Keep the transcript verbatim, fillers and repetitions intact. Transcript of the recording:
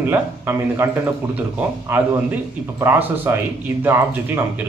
நம்ம இந்த கண்டென்ட்டை கொடுத்துருக்கோம். அது வந்து இப்போ ப்ராசஸ் ஆகி இந்த ஆப்ஜெக்டில் நமக்கு.